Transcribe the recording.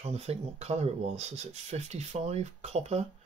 Trying to think what colour it was. Is it 55 copper?